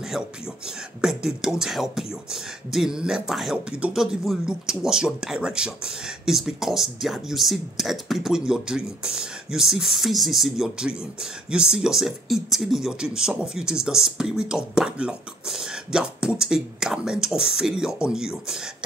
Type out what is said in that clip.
Help you, but they don't help you. They never help you. They don't even look towards your direction. It's because you see dead people in your dream. You see feces in your dream. You see yourself eating in your dream. Some of you, it is the spirit of bad luck. They have put a garment of failure on you.